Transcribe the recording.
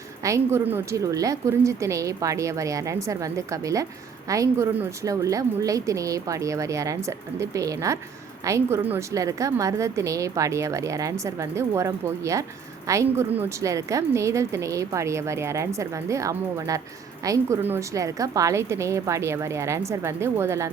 ஐங்குறுநூற்றில் உள்ள குறிஞ்சி திணையை பாடியவர் யார்? ஆன்சர் வந்து கபிலர். ஐங்குறுநூற்றில் உள்ள முல்லை திணையை பாடியவர் யார்? ஆன்சர் வந்து பேயனார். ஐங்குறுநூற்றில் இருக்க மருத திணையை பாடியவர் யார்? ஆன்சர் வந்து ஓரம்போகியார். ஐங்குறுநூற்றில் இருக்க நெய்தல் திணையை பாடியவர் யார்? ஆன்சர் வந்து அம்மூவனார். ஐங்குறுநூற்றில் இருக்க பாலை திணையை பாடியவர் யார்? ஆன்சர் வந்து ஓதலான்.